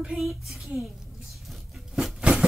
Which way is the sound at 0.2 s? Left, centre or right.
Centre.